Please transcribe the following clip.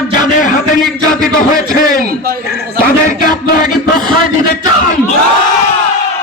যাদের হাতে নির্যাতিত হয়েছেন তাদেরকে আপনারা কি প্রশ্রয় দিতে চান?